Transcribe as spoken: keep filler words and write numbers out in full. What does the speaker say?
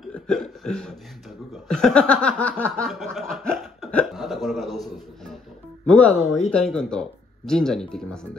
電卓か。あなたこれからどうするんですか、この後。僕はあの、飯谷君と神社に行ってきますんで。